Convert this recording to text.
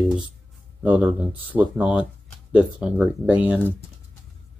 Is other than Slipknot, definitely a great band.